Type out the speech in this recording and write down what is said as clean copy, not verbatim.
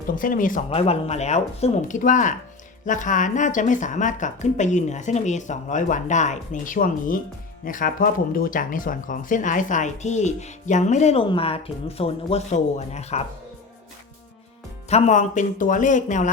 ตรงเส้น MA 200 วันลงมาแล้ว ซึ่งผมคิดว่าราคาน่าจะไม่สามารถกลับขึ้นไปยืนเหนือเส้น MA 200 วันได้ในช่วงนี้นะครับ เพราะผมดูจากในส่วนของเส้น RSI ที่ยังไม่ได้ลงมาถึงโซน oversold นะครับ ถ้ามองเป็นตัวเลขแนวรับ